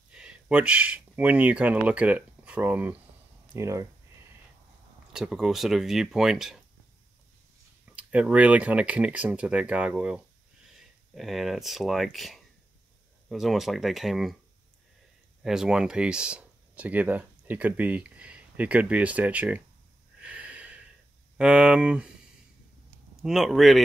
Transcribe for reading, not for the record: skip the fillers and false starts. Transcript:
Which, when you kind of look at it from, you know, typical sort of viewpoint, it really kind of connects him to that gargoyle. And it's like, it was almost like they came as one piece together. He could be a statue. Not really.